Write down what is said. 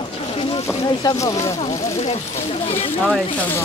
Ils sont bons, là. Ah ouais, ils sont bons.